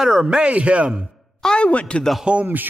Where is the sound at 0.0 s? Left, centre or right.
Centre.